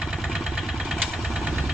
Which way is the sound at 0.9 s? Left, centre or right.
Centre.